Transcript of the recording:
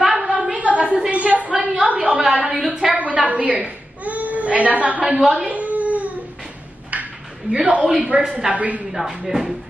Bad without makeup. That's the same shit as calling me ugly. Oh my god, honey, you look terrible with that beard. And that's not calling you ugly? You're the only person that brings me down, literally.